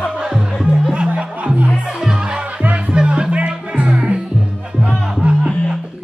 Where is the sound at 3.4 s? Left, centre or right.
Right.